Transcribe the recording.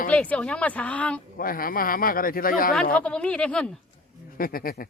เลขสิเอาหยังมาสร้าง ค่อยหามาหามาก็ได้ทีละอย่าง ลูกหลานเขาก็บ่มีได้เงิน